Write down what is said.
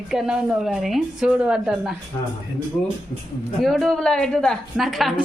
ఇక్కడనే ఉన్నావు కానీ చూడు అంటున్నా. ఎందుకు? యూట్యూబ్లో పెట్టుదా నాకు.